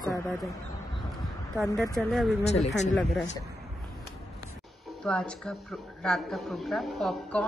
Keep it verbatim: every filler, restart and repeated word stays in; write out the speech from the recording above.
साथ आ जाओ। तो अंदर चले, अभी मुझे ठंड लग रहा है। तो आज का रात का प्रोग्राम पॉपकॉर्न।